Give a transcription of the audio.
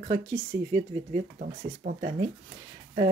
Croquis, c'est vite, vite, vite, donc c'est spontané.